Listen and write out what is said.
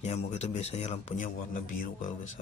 Nyamuk itu biasanya lampunya warna biru kalau nggak salah.